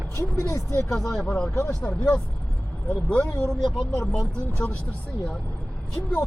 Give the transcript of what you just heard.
Kim bile isteye kaza yapar arkadaşlar? Biraz yani böyle yorum yapanlar mantığını çalıştırsın ya. Kim bir